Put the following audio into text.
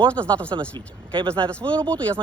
Можна знати все на світі. Окей, ви знаєте свою роботу, я знаю.